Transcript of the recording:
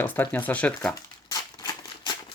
Ostatnia saszetka.